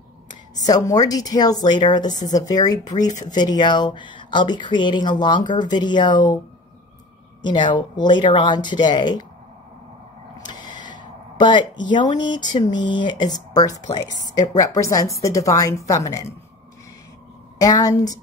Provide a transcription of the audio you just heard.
So more details later. This is a very brief video. I'll be creating a longer video, you know, later on today. But Yoni to me is birthplace. It represents the divine feminine. And